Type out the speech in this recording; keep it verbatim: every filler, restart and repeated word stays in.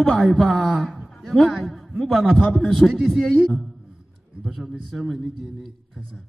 Bae paa. Mo mo ba na pa bene so. Nti sɛ yɛyi. Mpɛsɛ mesrɛ mo anigye ne kasa.